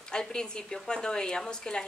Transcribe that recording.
Al principio, cuando veíamos que la